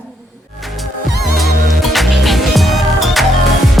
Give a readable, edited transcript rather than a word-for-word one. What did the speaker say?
(no speech)